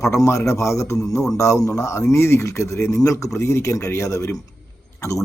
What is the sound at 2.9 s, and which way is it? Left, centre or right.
Speech, left.